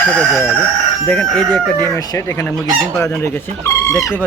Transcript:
শেডে দেওয়া হবে। দেখেন এই যে একটা ডিমের শেড, এখানে মুরগির ডিম পাড়ার জন্য রেখেছি, দেখতে পাচ্ছেন।